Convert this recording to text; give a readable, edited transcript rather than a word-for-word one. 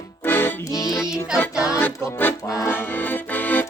Їхав танкопопа.